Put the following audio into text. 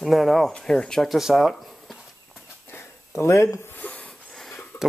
And then, oh, here, check this out. The lid, the